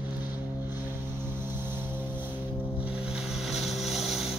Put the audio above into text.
(no speech)